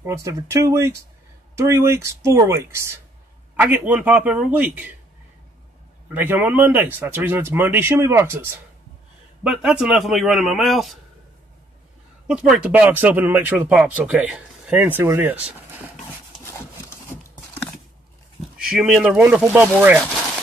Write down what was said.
Once every 2 weeks, 3 weeks, 4 weeks. I get one pop every week. And they come on Mondays. That's the reason it's Monday Shumie boxes. But that's enough of me running my mouth. Let's break the box open and make sure the pop's okay. And see what it is. Shumie and their wonderful bubble wrap.